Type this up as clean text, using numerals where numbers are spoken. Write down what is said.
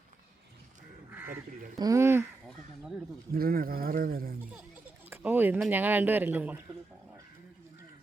ഓ, ഇന്ന് ഞങ്ങൾ രണ്ടുപേരല്ലേ ഉള്ളൂ.